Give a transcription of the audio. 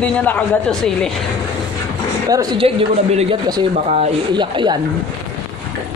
Hindi niya nakagat yung sili. Pero si Jake, di ko na binigyan kasi baka iiyak yan.